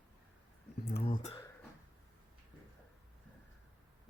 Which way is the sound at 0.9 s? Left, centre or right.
Left.